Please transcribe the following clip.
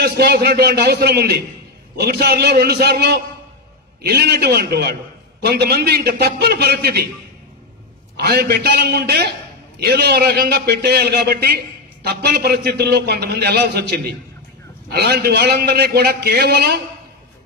చేసుకోవాల్సినటువంటి అవసరం ఉంది. ఒకటిసార్లు రెండు సార్లు వెళ్ళినటువంటి వాళ్ళు కొంతమంది ఇంకా తప్పని పరిస్థితి, ఆయన పెట్టాలనుకుంటే ఏదో రకంగా పెట్టేయాలి కాబట్టి తప్పని పరిస్థితుల్లో కొంతమంది వెళ్లాల్సి వచ్చింది. అలాంటి వాళ్ళందరినీ కూడా కేవలం